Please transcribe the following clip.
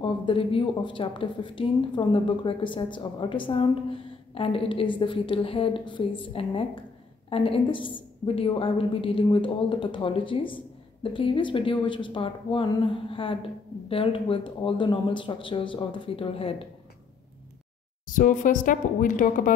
Of the review of chapter 15 from the book Requisites of Ultrasound, and it is the fetal head, face and neck. And in this video I will be dealing with all the pathologies. The previous video, which was part 1, had dealt with all the normal structures of the fetal head. So first up, we'll talk about